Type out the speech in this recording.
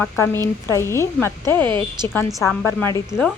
ಅಕ್ಕ ಮೀನು ಫ್ರೈ ಮತ್ತು ಚಿಕನ್ ಸಾಂಬಾರು ಮಾಡಿದ್ಲು.